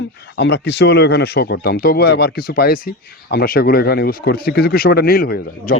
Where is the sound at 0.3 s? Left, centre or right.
Left.